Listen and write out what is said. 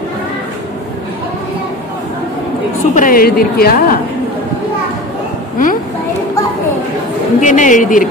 சூப்பரா எழுதியிருக்கியா? இங்க என்ன எழுதியிருக்க?